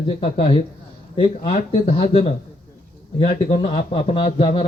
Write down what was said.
जे काका आहेत, एक 8 ते 10 जण या ठिकाणून आपण आज जाणार.